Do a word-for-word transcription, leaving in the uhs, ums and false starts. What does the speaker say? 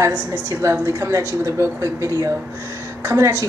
This is Miss T Lovely coming at you with a real quick video. Coming at you.